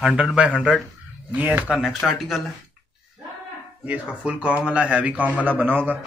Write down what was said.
100 bye 100। ये इसका next article है। ये इसका फुल काम वाला, हैवी काम वाला बना होगा।